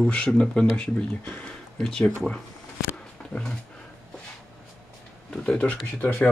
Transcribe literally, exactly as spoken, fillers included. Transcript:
Dłuższym na pewno się będzie ciepła. Także tutaj troszkę się trafiła.